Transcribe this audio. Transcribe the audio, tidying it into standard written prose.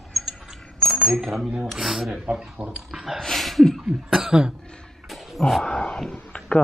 Ей, крами няма къде доверие, пати хората. Така.